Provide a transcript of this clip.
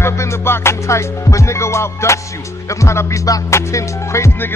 Up in the boxing tight, but nigga, I'll dust you. If not, I'll be back with 10 crazy niggas.